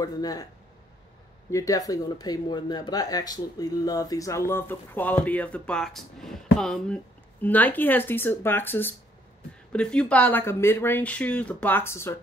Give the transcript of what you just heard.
Than that. You're definitely going to pay more than that. But I absolutely love these. I love the quality of the box. Nike has decent boxes, but if you buy like a mid-range shoe, the boxes are